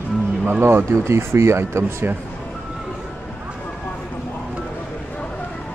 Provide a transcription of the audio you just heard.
A lot of duty-free items here.